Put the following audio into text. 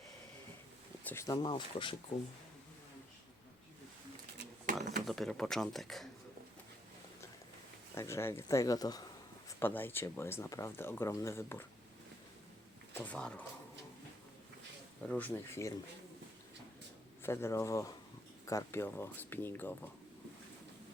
Coś tam mam w koszyku. Ale to dopiero początek. Także jak tego, to wpadajcie, bo jest naprawdę ogromny wybór towaru różnych firm. Federowo, karpiowo, spinningowo.